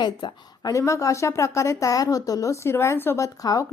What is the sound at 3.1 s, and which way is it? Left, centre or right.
Speech, left.